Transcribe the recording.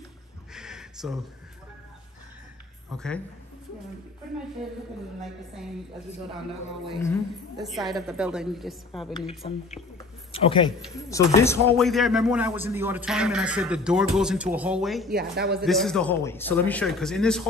So, okay. Yeah, pretty much it's looking like the same as we go down the hallway. This side of the building, you just probably need some. Okay, so this hallway there, remember when I was in the auditorium and I said the door goes into a hallway? Yeah, that was the door. This is the hallway. So let me show you, because in this